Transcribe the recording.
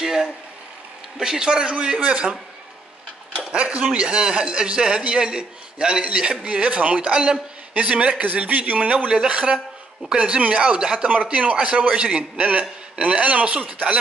باش يتفرج ويفهم. ركزوا مليح الاجزاء هذه، يعني اللي يحب يفهم ويتعلم لازم يركز الفيديو من أول لاخره، وكان لازم يعاود حتى مرتين و10 و20، لأن أنا ما وصلت تعلمت.